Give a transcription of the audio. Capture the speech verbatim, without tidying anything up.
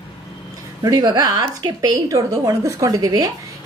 ನೋಡಿ, ಇವಾಗ ಆರ್ಚ್ಗೆ ಪೇಂಟ್ ಹೊಡೆದು ಒಣಗಿಸ್ಕೊಂಡಿದ್ದೀವಿ.